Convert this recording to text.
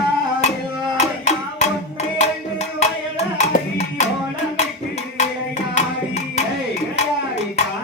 1 2 வயதாகி ஓலமிட்டு விளையாடி விளையாடி.